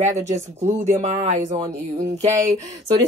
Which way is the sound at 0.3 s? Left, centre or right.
Right.